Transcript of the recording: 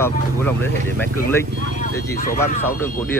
Thì vui lòng liên hệ đến máy Cường Linh, địa chỉ số 36 đường Cổ Điển.